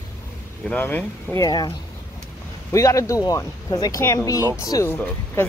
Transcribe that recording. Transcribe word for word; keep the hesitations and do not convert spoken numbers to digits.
You know what I mean? Yeah. We gotta do one because it can't be two. Because.